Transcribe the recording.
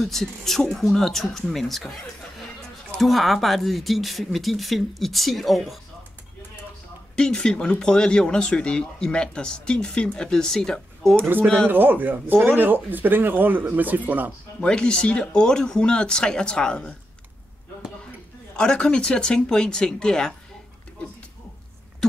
Til 200.000 mennesker. Du har arbejdet med din film i 10 år. Din film, og nu prøvede jeg lige at undersøge det i mandags, din film er blevet set af 800. Det spelar ingen roll, ja. Det spelar ingen roll med siffrorna. Må jeg ikke lige sige det? 833. Og der kom jeg til at tænke på en ting, det er, du